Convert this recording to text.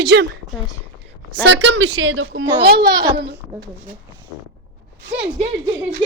Cüm. Ver. Sakın bir şeye dokunma. Tamam, Vallahi ananı. Gel gel gel.